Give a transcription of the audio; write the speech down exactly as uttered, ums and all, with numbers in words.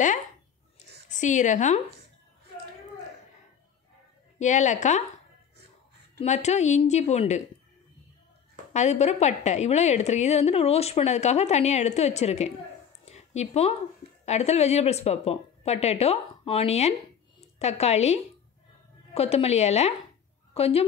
சீரகம், ஏலக்காய் மற்றும் இஞ்சி பூண்டு, அதுக்கப்புறம் பட்டை, இவ்வளோ எடுத்துருக்கேன். இது வந்து ரோஸ்ட் பண்ணதுக்காக தனியாக எடுத்து வச்சுருக்கேன். இப்போது அடுத்தது வெஜிடபிள்ஸ் பார்ப்போம். பொட்டேட்டோ, ஆனியன், தக்காளி, கொத்தமல்லி இலை, கொஞ்சம்.